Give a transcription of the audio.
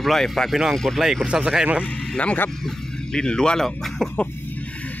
ร้อยฝากพี่น้องกดไลค์กด Subscribe นะครับน้ำครับ ลิ้นรัวแล้ว